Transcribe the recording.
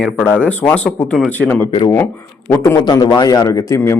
ஏற்படாது. சுவாச புத்துணர்ச்சியை நம்ம பெறுவோம். ஒட்டுமொத்த அந்த வாய் ஆரோக்கியத்தை.